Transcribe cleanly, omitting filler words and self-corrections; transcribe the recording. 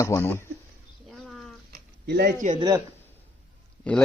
નાખવાનું? એમાં ઇલાયચી, અદરક.